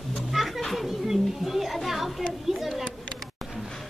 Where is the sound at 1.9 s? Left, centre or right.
Centre.